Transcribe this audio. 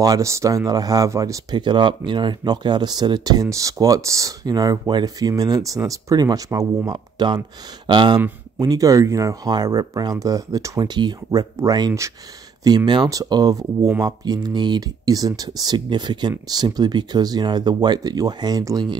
Lightest stone that I have, I just pick it up, you know, knock out a set of 10 squats, you know, wait a few minutes, and that's pretty much my warm-up done. When you go, you know, higher rep round the 20 rep range, the amount of warm-up you need isn't significant, simply because, you know, the weight that you're handling.